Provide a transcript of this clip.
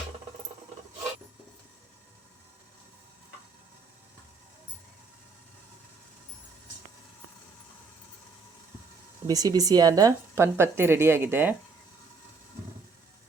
ಬಿಸಿ ಬಿಸಿಯಾದ ಪನ್ಪತ್ತಿ ರೆಡಿಯಾಗಿದೆ.